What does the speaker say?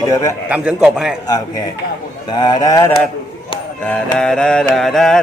เดี๋ยวทำเสียงกบให้โอเค ดาดาดา ดาดาดาดาดา